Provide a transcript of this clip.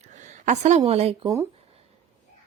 আসসালামু আলাইকুম।